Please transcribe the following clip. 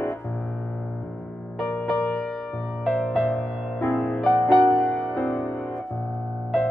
(no speech)